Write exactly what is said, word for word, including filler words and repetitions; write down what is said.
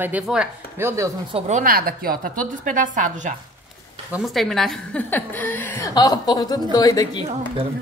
Vai devorar. Meu Deus, não sobrou nada aqui, ó. Tá todo despedaçado já. Vamos terminar. Ó, o povo tudo doido aqui.